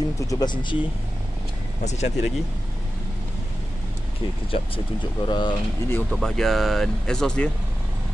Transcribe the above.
17 inci, masih cantik lagi. Okey, kejap saya tunjuk korang. Ini untuk bahagian exhaust dia.